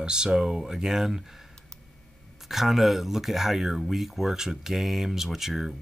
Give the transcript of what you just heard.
So again, kind of look at how your week works with games, what your